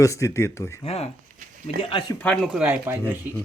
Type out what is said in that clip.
व्यवस्थित येतोय. हां, म्हणजे अशी फाडणूक राहाय पाहिजे अशी.